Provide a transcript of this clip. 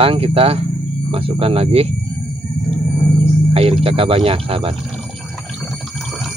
Sekarang kita masukkan lagi air jakabanya sahabat.